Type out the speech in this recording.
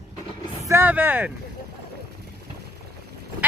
7.